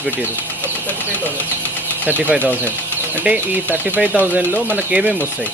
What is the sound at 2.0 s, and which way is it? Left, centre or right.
Speech, right.